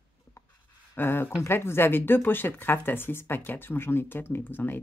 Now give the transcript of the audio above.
Complète. Vous avez deux pochettes craft à 6, pas 4. Moi, j'en ai 4, mais vous en avez